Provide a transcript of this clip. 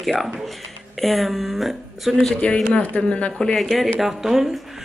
Ja. Så nu sitter jag i möte med mina kollegor i datorn.